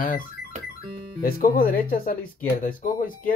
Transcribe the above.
Escojo derecha, sale izquierda. Escojo izquierda.